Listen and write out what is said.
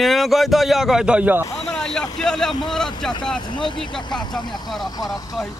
गई दैया गई दैया, हमरा अकेले मरद के काज मौगी के काज जमे करऽ पड़त कही।